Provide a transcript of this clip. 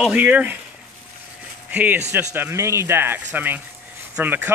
Here, he is just a mini Dax. I mean, from the